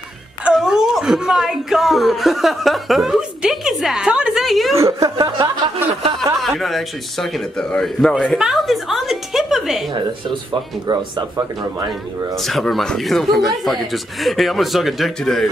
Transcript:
Oh my god. Whose dick is that? Todd, is that you? You're not actually sucking it though, are you? No, his mouth is on the tip of it. Yeah, that shit was fucking gross. Stop fucking reminding me, bro. Stop reminding me. You're the one that fucking just, hey, I'm going to suck a dick today.